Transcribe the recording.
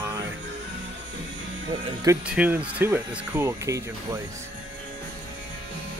And good tunes to it, this cool Cajun place.